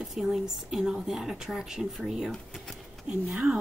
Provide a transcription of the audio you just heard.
Feelings and all that attraction for you. And now